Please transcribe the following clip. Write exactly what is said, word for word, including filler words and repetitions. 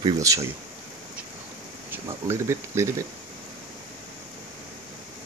We will show you. Zoom out a little bit, little bit.